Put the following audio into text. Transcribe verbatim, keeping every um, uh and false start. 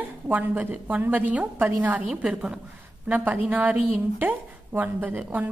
ஒன்பது, ஒன்பதையும் பதினாறையும் பெருக்கணும். அப்படின்னா பதினாறு இன்ட்டு ஒன்பது.